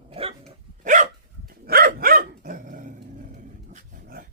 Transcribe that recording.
(no speech)